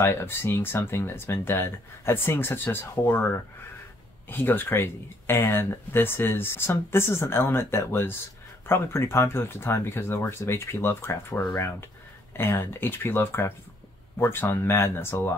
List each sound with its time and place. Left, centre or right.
0.0 s speech: left
4.3 s speech: left